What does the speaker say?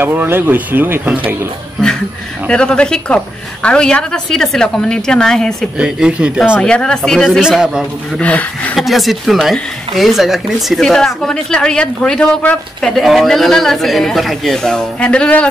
কলিয়াবৰলৈ গৈছিলোঁ এইখন চাইকেলত। দেউতা তাতে শিক্ষক। আৰু ইয়াত এটা চিট আছিলে অকণমান, এতিয়া নাই সেই চিটটো। এইখিনিতে। ইয়াত এটা চিট আছিলে। আপোনালোকক যদি মই এতিয়া চিটটো নাই, এই জেগাখিনিত চিট এটা অকণমান আছিলে আৰু ইয়াত ভৰি থ'ব পৰা হেণ্ডেল দুডাল আছিলে। এনেকুৱা থাকে এটা। হেণ্ডেল দুডাল।